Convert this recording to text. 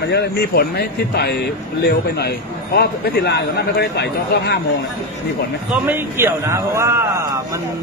เยอะเลยมีผลไหมที่ต่อยเร็วไปหน่อย เพราะเพชรศิลาอยู่นั่นไม่ค่อยได้ต่อยช่วง5 โมงเนี่ยมีผลไหม ก็ไม่เกี่ยวนะ เพราะว่ามัน